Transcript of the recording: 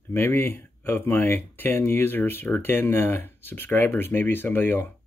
Maybe of my 10 users or 10 subscribers, maybe somebody will